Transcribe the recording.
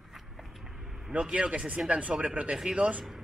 No quiero que se sientan sobreprotegidos.